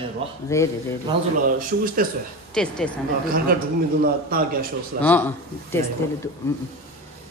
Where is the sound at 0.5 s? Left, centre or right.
Centre.